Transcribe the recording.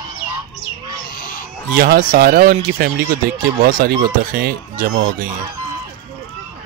यहाँ सारा और उनकी फैमिली को देख के बहुत सारी बतखें जमा हो गई हैं।